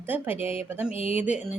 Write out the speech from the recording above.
പര്യായപദം ഏത് എന്ന്.